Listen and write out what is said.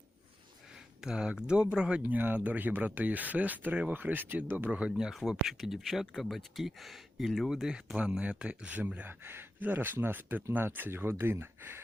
Так, доброго дня, дорогі брати і сестри во Христі, доброго дня, хлопчики, дівчатка, батьки і люди планети Земля. Зараз у нас 15 годин.